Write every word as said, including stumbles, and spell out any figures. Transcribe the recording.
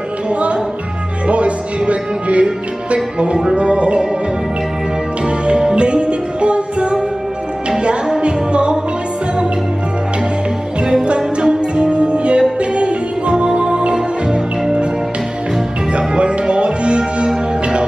愛，愛是永遠的無奈。你的開心也令我開心，緣分縱是若悲哀。人為我依依。